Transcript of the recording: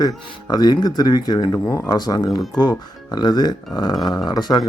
அது எங்கு தெரிவிக்க வேண்டுமோ அரசாங்கங்களுக்கோ அல்லது அரசாங்க.